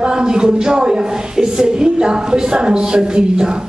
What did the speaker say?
Avanti con gioia e serenità questa nostra attività.